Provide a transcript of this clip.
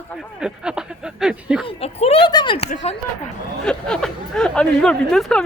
이거 나 코로나 때문에 진짜 한다. 아니, 이걸 믿는 사람이.